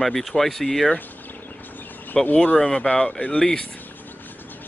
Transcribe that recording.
Maybe twice a year, but water them about at least